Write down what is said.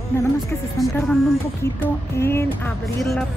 Nada más que se están tardando un poquito en abrir la